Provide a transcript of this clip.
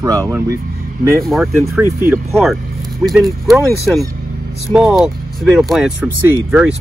Row, and we've marked them 3 feet apart. We've been growing some small tomato plants from seed, very